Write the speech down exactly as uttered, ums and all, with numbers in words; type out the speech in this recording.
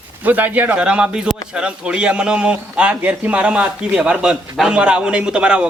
બુધાજી હેડો. શરમ આપી જો, શરમ થોડી આ મને. હું આ ઘેરથી મારા આજથી વ્યવહાર બંધ અને મારે આવું નહીં. હું તમારા.